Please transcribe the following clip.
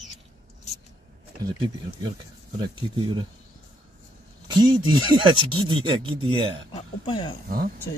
그래, 비비, 이렇게, 이렇게. 그래, 귀 뒤, 이래. 귀 뒤에 해야지, 귀 뒤에, 귀 뒤에. 아, 오빠야. 어? 저.